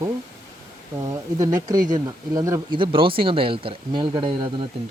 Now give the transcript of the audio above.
ಇದು neck region, ಇಲ್ಲಾಂದರೆ ಇದು ಬ್ರೌಸಿಂಗ್ ಅಂತ ಹೇಳ್ತಾರೆ. ಮೇಲ್ಗಡೆ ಇರೋದನ್ನ.